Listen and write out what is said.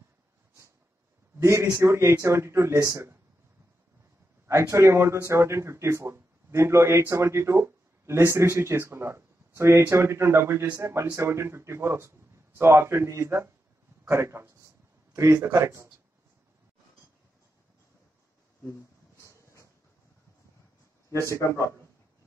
D received 872 less, actual amount 1754, దీంట్లో 872 less receive చేసుకున్నాడు. So 872 double చేస్తే మళ్ళీ 1754 వస్తుంది. So option D is the correct answer. 3 is the correct answer. Yes, second problem.